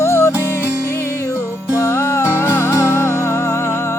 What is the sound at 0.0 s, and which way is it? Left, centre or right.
Music, left.